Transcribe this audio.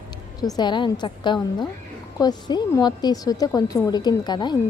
చూసారా ఎంత చక్కగా ఉందో. కోసి మూత తీసి చూస్తే కొంచెం ఉడికింది కదా.